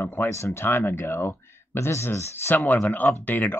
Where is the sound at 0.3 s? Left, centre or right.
Left.